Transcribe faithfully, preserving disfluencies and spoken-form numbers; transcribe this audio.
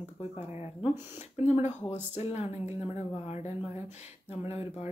നമുക്ക് പോയി പറയാമായിരുന്നു. പിന്നെ നമ്മുടെ ഹോസ്റ്റലിലാണെങ്കിൽ നമ്മുടെ വാർഡന്മാർ നമ്മളെ ഒരുപാട്.